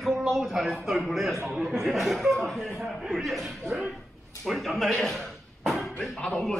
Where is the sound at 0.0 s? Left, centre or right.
Centre.